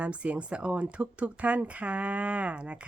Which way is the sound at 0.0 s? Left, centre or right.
Right.